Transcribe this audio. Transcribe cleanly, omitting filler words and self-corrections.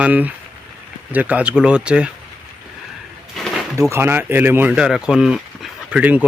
যে কাজগুলো হচ্ছে, দুখানা এলএ মনিটর এখন ফিটিং।